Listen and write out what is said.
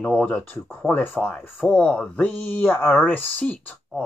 In order to qualify for the receipt